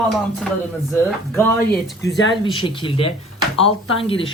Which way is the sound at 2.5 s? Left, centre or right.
Centre.